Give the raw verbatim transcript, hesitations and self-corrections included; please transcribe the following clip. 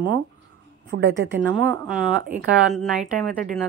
Food అయితే తిన్నాము. ఇక నైట్ టైం అయితే డిన్నర్.